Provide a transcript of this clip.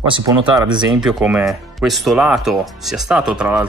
Qua si può notare ad esempio come questo lato sia stato tra l'altro